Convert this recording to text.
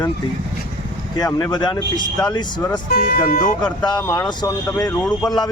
વિનંતી કે અમને બધાને 45 વર્ષથી ધંધો કરતા માણસોને તમે રોડ ઉપર લાવી.